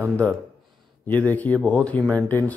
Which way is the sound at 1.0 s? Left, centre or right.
Left.